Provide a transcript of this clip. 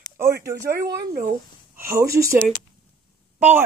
Alright, does anyone know how to say bye?